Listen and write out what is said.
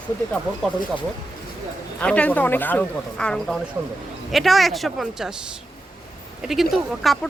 সুতি কাপড়, কটন কাপড়। এটা কিন্তু অনেক সুন্দর। আড়ং কটন, কাপড়টা অনেক সুন্দর। এটাও 150। এটা কিন্তু কাপড়।